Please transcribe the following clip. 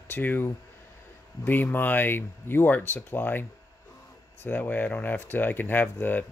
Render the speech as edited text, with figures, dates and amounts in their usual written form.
To be my UART supply, so that way I don't have to, I can have the